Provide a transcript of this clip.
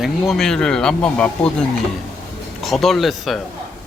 냉모밀을 한번 맛보더니 거덜냈어요.